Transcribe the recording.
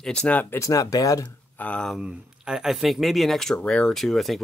It's not bad. I think maybe an extra rare or two, I think,